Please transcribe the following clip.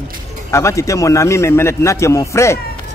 Avant, tu étais mon ami, mais maintenant, tu es mon frère.